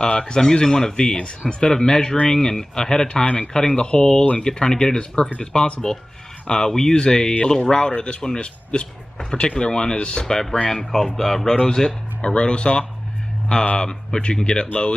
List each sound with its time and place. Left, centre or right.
0.0 s speech: centre
10.7 s speech: centre; by 15.0 s left